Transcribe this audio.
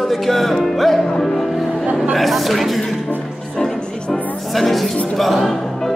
Des cœurs, ouais. La solitude, ça n'existe pas.